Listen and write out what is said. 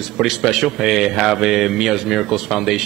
It's pretty special. Have a Mia's Miracles Foundation.